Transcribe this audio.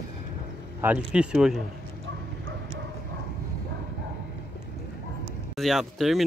Tá difícil hoje, gente. Rapaziada, terminou.